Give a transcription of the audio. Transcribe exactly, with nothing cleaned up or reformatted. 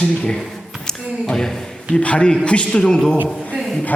드릴게요. 아, 예. 이 발이 구십 도 정도. 네. 이